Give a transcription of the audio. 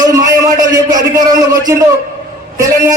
మాయ మాటలు చెప్పి అధికారంలోకి వచ్చిండు. తెలంగాణ.